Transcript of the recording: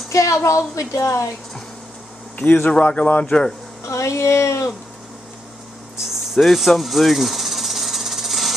Okay, I'll probably die. Use a rocket launcher. I am. Say something.